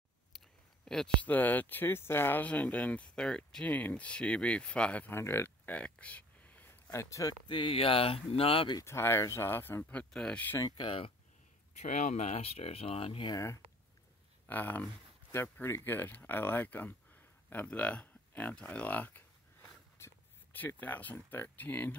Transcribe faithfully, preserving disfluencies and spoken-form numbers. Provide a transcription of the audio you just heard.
It's the two thousand thirteen C B five hundred X. I took the uh, knobby tires off and put the Shinko Trailmasters on here. Um, they're pretty good. I like them. I have the anti-lock two thousand thirteen.